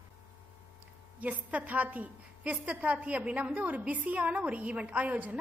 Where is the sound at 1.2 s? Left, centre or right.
Right.